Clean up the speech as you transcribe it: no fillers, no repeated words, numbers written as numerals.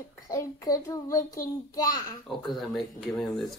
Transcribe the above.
Because you're making that. Oh, because I'm giving him this.